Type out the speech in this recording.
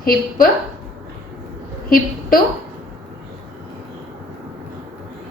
Hip, hip to.